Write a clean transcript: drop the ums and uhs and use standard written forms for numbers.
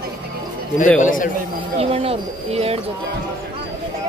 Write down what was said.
ನಿಮ್ಮದೇ? ಇವಣ್ಣವ್ರದ್ದು ಈ ಎರಡು ಜೊತೆ.